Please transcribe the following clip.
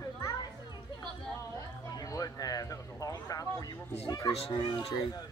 You wouldn't have. That was a long time before you were You see Christian in the tree?